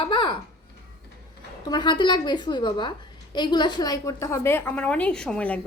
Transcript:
বাবা, তোমার হাতে লাগবে সুই বাবা, এইগুলা সেলাই করতে হবে, আমার অনেক সময় লাগবে।